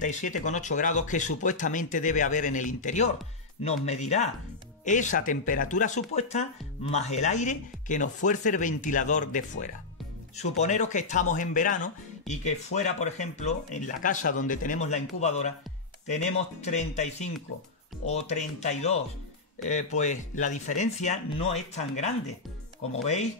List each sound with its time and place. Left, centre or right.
0.0 s speech: left